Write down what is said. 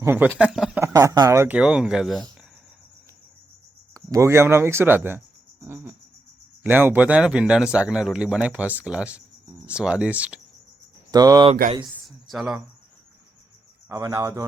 ઊભો થા. હાળો કેવો ઊંઘે છે? બહુ ગેમ રમી શું રાતે? લે, ઊભો થાય ને, ભીંડાનું શાક ને રોટલી બનાવી, ફર્સ્ટ ક્લાસ, સ્વાદિષ્ટ. તો ગાઈસ, ચલો હવે નાવા ધોવાનું.